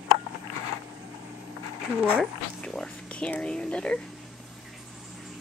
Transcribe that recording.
Dwarf carrier litter.